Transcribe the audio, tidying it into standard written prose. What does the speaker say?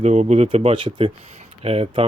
Будете бачити там.